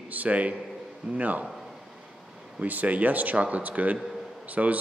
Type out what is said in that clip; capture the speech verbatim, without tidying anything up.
Say no. We say, yes, chocolate's good. So is